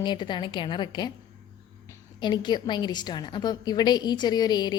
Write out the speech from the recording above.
അങ്ങേറ്റത്താണ് കിണറൊക്കെ. എനിക്ക് ഭയങ്കര ഇഷ്ടമാണ്. അപ്പം ഇവിടെ ഈ ചെറിയൊരു ഏരിയ.